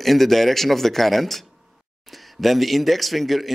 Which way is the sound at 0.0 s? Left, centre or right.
Centre.